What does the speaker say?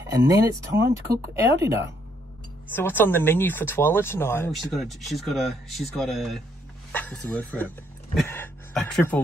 And then it's time to cook our dinner. So what's on the menu for Twyla tonight? Oh, she's got a, what's the word for it? A triple.